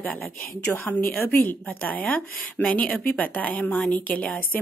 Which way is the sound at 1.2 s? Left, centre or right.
Left.